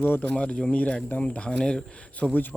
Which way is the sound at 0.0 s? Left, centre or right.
Left.